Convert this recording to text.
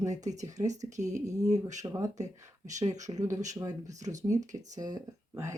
Знайти ті хрестики і вишивати. А ще якщо люди вишивають без розмітки, це.